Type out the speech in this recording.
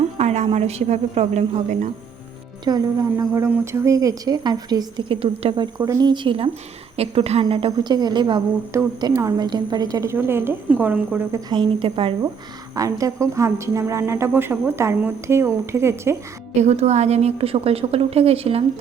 আর আমারও সেভাবে প্রবলেম হবে না। চলো, রান্নাঘরও মোছা হয়ে গেছে, আর ফ্রিজ থেকে দুধটা বের করে নিয়েছিলাম। একটু ঠান্ডাটা ঘুচে গেলে বাবু উঠতে উঠতে নর্মাল টেম্পারেচারে চলে এলে গরম করে ওকে খাইয়ে নিতে পারবো। আর দেখো, ভাবছিলাম রান্নাটা বসাবো, তার মধ্যেই ও উঠে গেছে। যেহেতু আজ আমি একটু সকাল সকাল উঠে গেছিলাম।